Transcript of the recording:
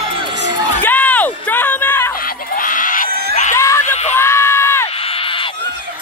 Go! Draw him out! Go, Daquan!